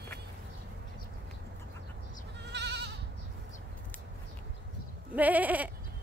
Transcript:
Mê.